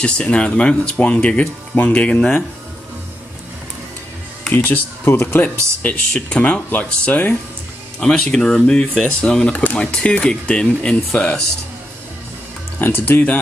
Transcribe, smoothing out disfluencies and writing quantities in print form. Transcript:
Just sitting there at the moment, that's 1 gig in there. If you just pull the clips, it should come out like so. I'm actually going to remove this and I'm going to put my 2 gig DIMM in first. And to do that,